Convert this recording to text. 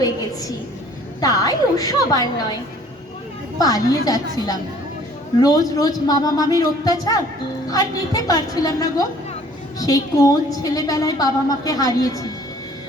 হয়ে গেছি, তাই ওসব আর নয়। পালিয়ে যাচ্ছিলাম, রোজ রোজ মামা মামির অত্যাচার আর নিতে পারছিলাম না গো। সেই কোন ছেলেবেলায় বাবা মাকে হারিয়েছি।